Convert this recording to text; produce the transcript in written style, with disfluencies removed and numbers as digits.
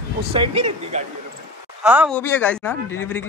उस साइड नहीं रख दी गाड़ी। हाँ वो भी है गाइस ना, डिलीवरी।